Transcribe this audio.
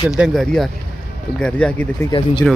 चलते हैं घर यार, तो घर जाके देखते हैं क्या सीन।